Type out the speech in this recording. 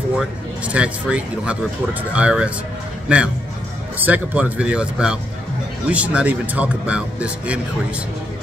For it. It's tax-free. You don't have to report it to the IRS. Now, the second part of this video is about we should not even talk about this increase.